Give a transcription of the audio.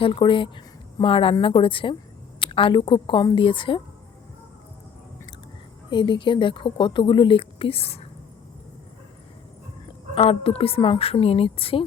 ঝাল করে মা রান্না করেছে, আলু খুব কম দিয়েছে। এদিকে দেখো কতগুলো লেগ পিস, আর 2 পিস মাংস নিয়ে নিচ্ছি।